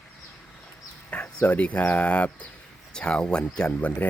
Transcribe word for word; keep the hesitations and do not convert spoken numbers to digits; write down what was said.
สวัสดีครับ เช้าวันจันทร์วันแรก